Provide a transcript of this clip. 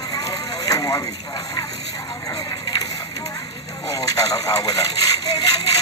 โอ้ ตาขาวๆ เบิดละ